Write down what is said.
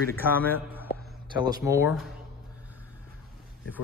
To comment, tell us more. If